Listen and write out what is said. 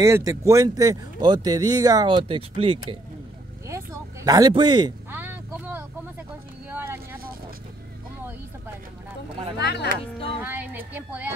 Él te cuente o te diga o te explique. Eso, okay. Dale pues. Ah, ¿cómo se consiguió a la niña Rosa? ¿Cómo hizo para enamorarla? ¿Cómo la conquistó? Ah, en el tiempo de